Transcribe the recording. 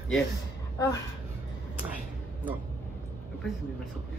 Yes. Ah. Ay, no. Me puedes mi brazo.